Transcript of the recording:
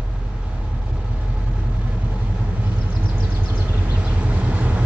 (no speech)